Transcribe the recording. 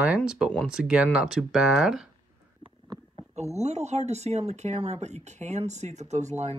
Lines, but once again, not too bad. A little hard to see on the camera, but you can see that those lines